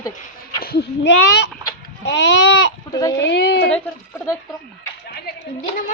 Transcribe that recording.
कुठं जायचं? कुठं जायचं? कुठं जायचं?